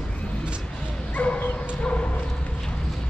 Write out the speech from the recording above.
(no speech)